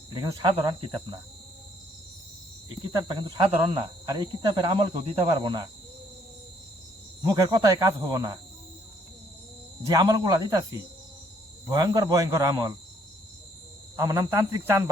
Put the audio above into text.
এটা কিন্তু সাধারণ কিতাব না, এই কিতাবটা কিন্তু সাধারণ না। আর এই কিতাবের আমল কেউ দিতে পারবো না, মুখের কথায় কাজ হবো না। যে আমলগুলা দিতাছি ভয়ঙ্কর ভয়ঙ্কর আমল। আমার নাম তান্ত্রিক চান।